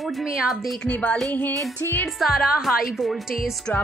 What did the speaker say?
में आप देखने वाले हैं ढेर सारा high voltage drama.